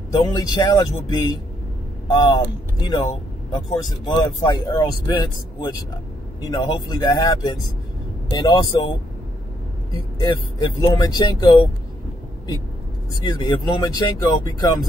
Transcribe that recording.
The only challenge would be, you know, of course, if Bud fight Errol Spence, which, you know, hopefully that happens. And also, if Lomachenko, if Lomachenko becomes